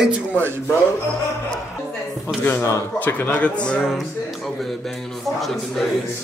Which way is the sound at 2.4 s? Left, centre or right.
Left.